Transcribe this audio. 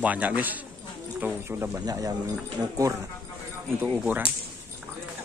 Banyak guys, itu sudah banyak yang ngukur untuk ukuran.